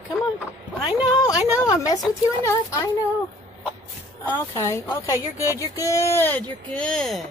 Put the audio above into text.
Come on. I know, I messed with you enough. I know. Okay, okay, you're good, you're good, you're good.